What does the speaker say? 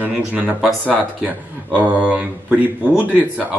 Нужно на посадке припудриться, а